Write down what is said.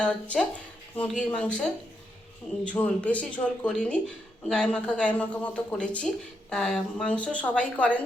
হচ্ছে মুরগির মাংসের ঝোল, বেশি ঝোল করিনি, গায়ে মাখা গায়ে মাখা মতো করেছি। তা মাংস সবাই করেন।